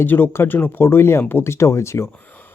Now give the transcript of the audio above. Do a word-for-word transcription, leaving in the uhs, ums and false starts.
রক্ষার জন্য fort William প্রতিষ্ঠা হয়েছিল।